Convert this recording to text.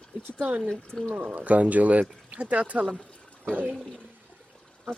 İki tane tırnak. Kancalı hep. Hadi atalım.